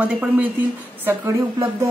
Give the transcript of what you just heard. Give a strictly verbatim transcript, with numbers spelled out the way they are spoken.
मध्ये पण मिळतील, सगळे उपलब्ध.